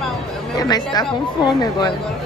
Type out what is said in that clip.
É, mas tá com fome agora.